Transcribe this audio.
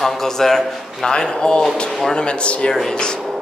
Uncles there. 9-hole tournament series.